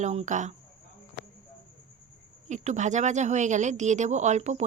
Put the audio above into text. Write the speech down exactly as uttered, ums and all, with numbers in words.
লঙ্কা। একটু ভাজা ভাজা হয়ে গেলে দিয়ে দেব অল্প।